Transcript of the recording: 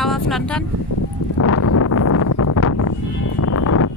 Tower of London.